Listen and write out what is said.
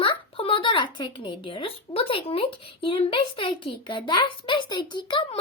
Pomodoro tekniği diyoruz. Bu teknik 25 dakika ders, 5 dakika.